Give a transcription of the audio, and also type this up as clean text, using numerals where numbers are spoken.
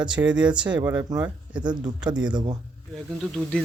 ছেড়ে দিয়েছে। এবার আপনার এতে দুধটা দিয়ে দেবো। এবার কিন্তু দুধ দিয়ে।